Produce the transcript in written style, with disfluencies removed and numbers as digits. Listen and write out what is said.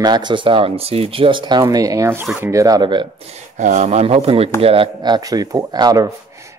Max this out and see just how many amps we can get out of it. I'm hoping we can get actually out of